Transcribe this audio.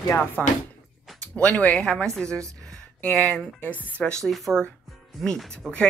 Yeah, fine. Well, anyway, I have my scissors, and it's especially for meat, okay?